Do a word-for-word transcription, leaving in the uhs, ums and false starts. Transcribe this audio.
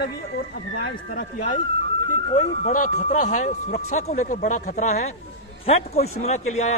लगी और अफवाहें इस तरह की आई कि कोई बड़ा खतरा है, सुरक्षा को लेकर बड़ा खतरा है, थ्रेट कोई शिमला के लिए आया।